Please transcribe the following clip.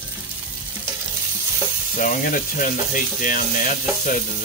So I'm going to turn the heat down now just so that